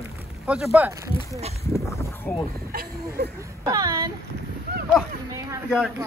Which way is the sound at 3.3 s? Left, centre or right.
Centre.